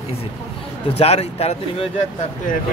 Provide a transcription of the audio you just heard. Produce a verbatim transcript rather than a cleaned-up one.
Easy. তো যার তাড়াতাড়ি হয়ে যায় তার তো।